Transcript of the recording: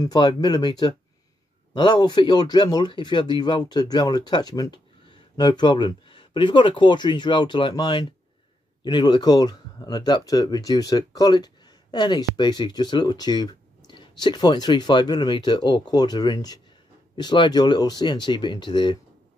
5mm. Now that will fit your Dremel if you have the router Dremel attachment, no problem. But if you've got a quarter inch router like mine, you need what they call an adapter reducer collet, and it's basically just a little tube, 6.35mm or quarter inch. You slide your little CNC bit into there.